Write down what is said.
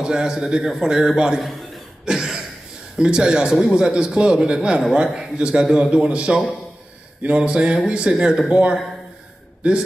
Ass to the nigga in front of everybody. Let me tell y'all, so we was at this club in Atlanta, right? We just got done doing a show. You know what I'm saying? We sitting there at the bar. This